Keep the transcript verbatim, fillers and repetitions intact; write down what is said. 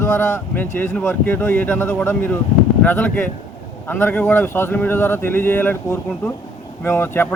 ద్వారా మేము చేసిన వర్క్ ఏటో ఏటన్నది కూడా మీరు ప్రజలకి అందరికీ కూడా సోషల్ మీడియా ద్వారా తెలియజేయాలని కోరుకుంటూ మేము చెప్పడం.